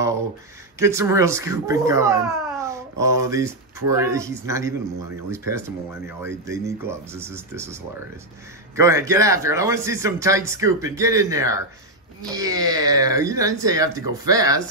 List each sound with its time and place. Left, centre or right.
0.7 s a man's voice: centre
8.7 s a man's voice: centre